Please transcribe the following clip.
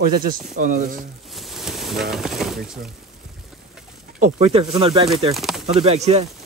Or is that just, oh no, that's... No, I don't think so. Oh, right there. There's another bag right there. Another bag, see that?